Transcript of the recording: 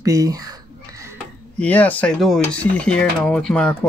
Yes, I do. You see here now it mark.